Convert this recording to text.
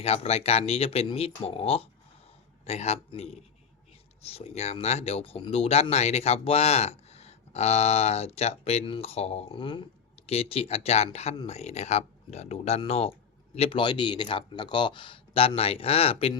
ครับรายการนี้จะเป็นมีดหมอ นะครับนี่ สวยงามนะ เดี๋ยวผมดูด้านในนะครับว่า จะเป็นของเกจิอาจารย์ท่านไหนนะครับ เดี๋ยวดูด้านนอกเรียบร้อยดีนะครับ แล้วก็ด้านในเป็น